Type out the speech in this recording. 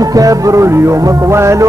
كبروا اليوم طوالو.